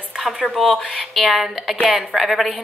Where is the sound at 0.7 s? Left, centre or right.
Centre.